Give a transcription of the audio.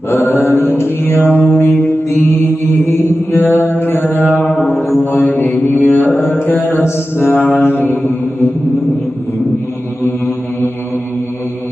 مالك يوم الدين. إياك نعبد وإياك نستعين.